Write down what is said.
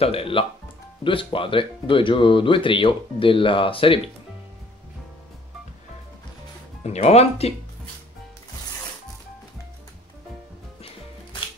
Cittadella, due squadre, due trio della Serie B. Andiamo avanti.